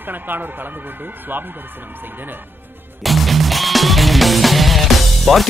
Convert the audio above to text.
கணக்கானோர் கலந்து கொண்டு சுவாமி தரிசனம் செய்தனர்.